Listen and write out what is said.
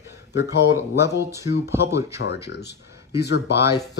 They're called level 2 public chargers. These are by